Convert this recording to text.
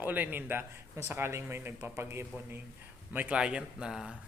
Kaulay ninda kung sakaling may nagpapagibo ning may client na.